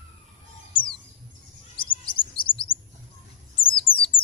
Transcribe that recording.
(no speech)